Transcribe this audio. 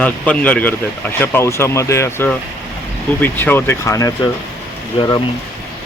ढग पण गडगडत आहेत. अशा पावसामध्ये असं खूप इच्छा होते खाण्याचं गरम.